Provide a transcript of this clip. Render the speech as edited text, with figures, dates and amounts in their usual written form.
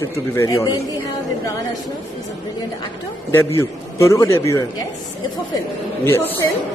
To be very honest. And then we have Imran Ashraf, who's a brilliant actor. Debut. दोनों का debut है। Yes, for film. Yes. For film.